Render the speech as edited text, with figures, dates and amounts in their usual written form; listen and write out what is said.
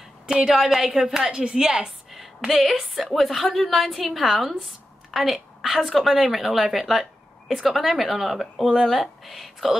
Did I make a purchase? Yes. This was £119 and it has got my name written all over it. Like, it's got my name written all over it. It's got a